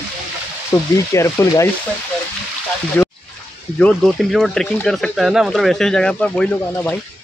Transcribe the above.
तो be careful guys, जो 2-3 kilometre trekking कर सकता है ना, मतलब ऐसे जगह पर वही लोग आना भाई।